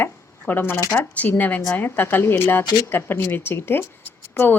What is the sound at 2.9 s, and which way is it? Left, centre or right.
Speech, left.